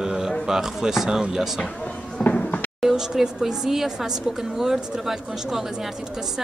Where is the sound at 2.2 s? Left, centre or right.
Left.